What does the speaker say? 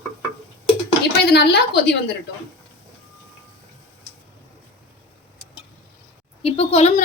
இப்போ இது நல்லா கொதி வந்துடட்டும். இப்போ குழம்பு.